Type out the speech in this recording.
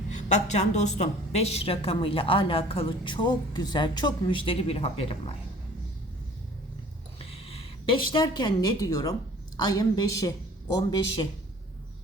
Bak can dostum, 5 rakamıyla alakalı çok güzel, çok müjdeli bir haberim var. 5 derken ne diyorum? Ayın 5'i, 15'i.